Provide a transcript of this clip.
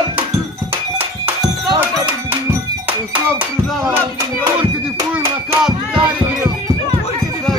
Stop, Prujala, o furcă de fân la cap, tare greu.